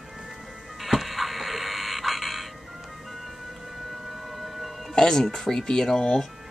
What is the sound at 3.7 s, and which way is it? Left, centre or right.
Siren, centre.